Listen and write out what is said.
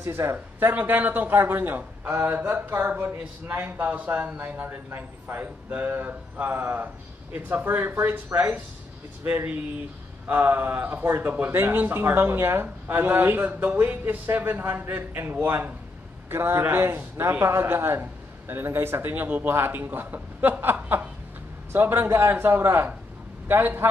Si Sir. Sir, magkano tong carbon nyo? That carbon is 9,995. For its price, it's very affordable na Then yung sa carbon. timbang niya, yung weight? The weight is 701 Grabe, grams, to be napakagaan. Dali lang guys, atin niya bubuhatin ko. Sobrang gaan, sobra. Kahit